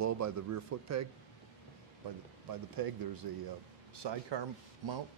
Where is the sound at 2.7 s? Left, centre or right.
Right.